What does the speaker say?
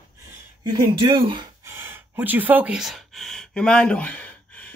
You can do what you focus your mind on.